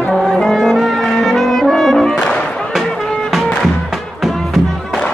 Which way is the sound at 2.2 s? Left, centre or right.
Centre.